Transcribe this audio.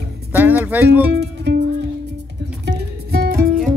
¿Estás en el Facebook?